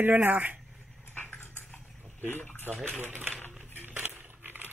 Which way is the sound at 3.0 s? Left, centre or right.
Right.